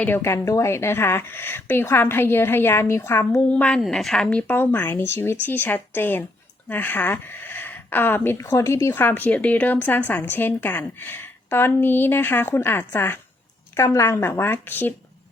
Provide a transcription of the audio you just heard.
เดียวกันด้วยนะคะมีความทะเยอทะยานมีความมุ่งมั่นนะคะ มีเป้าหมายในชีวิตที่ชัดเจนนะคะ เป็นคนที่มีความคิดริเริ่มสร้างสรรค์เช่นกัน ตอนนี้นะคะคุณอาจจะ กำลังแบบว่าคิด